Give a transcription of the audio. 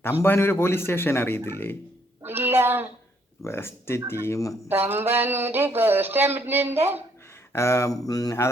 Thampanoor police station അറിയത്തില്ലേ? ഇല്ല. Best team. Thampanoor bus സ്റ്റാൻഡിന്റെ.